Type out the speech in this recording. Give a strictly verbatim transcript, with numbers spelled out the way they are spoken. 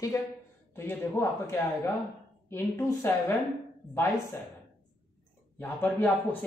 ठीक है, तो ये देखो आपका क्या आएगा, into seven by seven. यहां पर भी आपको।